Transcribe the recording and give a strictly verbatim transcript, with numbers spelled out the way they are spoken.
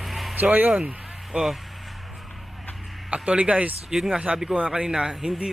So ayun. Oh. Actually guys, yun nga sabi ko nga kanina, hindi.